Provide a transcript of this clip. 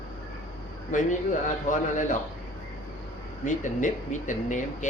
ไม่มีเอื้ออาทรอะไรหรอก มีแต่เน็บมีแต่แนมแก